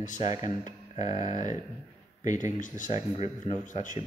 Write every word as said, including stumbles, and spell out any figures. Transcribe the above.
The second uh, beatings, the second group of notes, that should